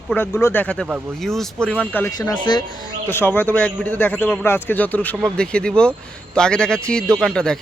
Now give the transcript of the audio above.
প্রোডাক্টগুলো দেখাতে পারবো। হিউজ পরিমাণ কালেকশন আছে, তো সবাই তবে এক ভিডিওতে দেখাতে পারবো না, আজকে যতটুকু সম্ভব দেখিয়ে দিব। তো আগে দেখাচ্ছি দোকানটা। দেখেন।